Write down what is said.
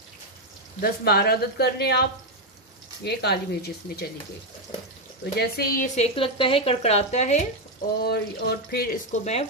10-12 अदद कर लें आप। ये काली मिर्च इसमें चली गई। तो जैसे ही ये सेक लगता है, कड़कड़ाता है और फिर इसको मैं